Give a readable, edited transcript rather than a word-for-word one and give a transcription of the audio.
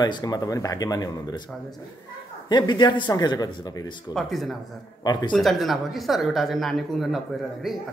स्कुलमा तपाईँ पनि भाग्यमानी हुनुहुँदो रहेछ। हजुर सर। यहाँ विद्यार्थी सङ्ख्या चाहिँ कति छ तपाईँको स्कुल? 38 जना हो सर। 38। 39 जना भयो कि सर, एउटा चाहिँ नानीको उमेर नपुगेर।